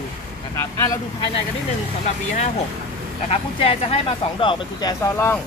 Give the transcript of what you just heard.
นะครับอ่ะเราดูภายในกันนิดนึงสำหรับ V56 นะครับกุญแจจะให้มา 2 ดอกเป็นกุญแจซ้อนร่อง